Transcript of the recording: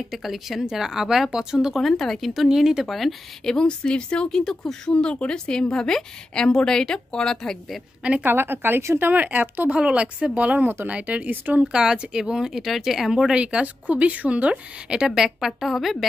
একটা কালেকশন, যারা আবায়া পছন্দ করেন তারা কিন্তু নিয়ে নিতে পারেন। এবং স্লিভসেও কিন্তু খুব সুন্দর করে সেমভাবে এমব্রয়ডারিটা করা থাকবে। মানে কালেকশনটা আমার এত ভালো লাগছে বলার মতো না। এটার স্টোন কাজ এবং এটার যে এমব্রয়ডারি কাজ খুবই সুন্দর। এটা ব্যাক পার্টটা হবে।